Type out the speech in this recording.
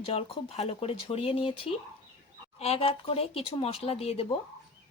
জল খুব ভালো করে ঝরিয়ে নিয়েছি। এক এক করে কিছু মশলা দিয়ে দেব।